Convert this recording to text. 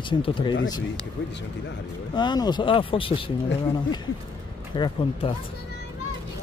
113. Che poi di Sant'Ilario, eh? Ah, non lo so. Ah, forse sì, me l'avevano anche raccontato.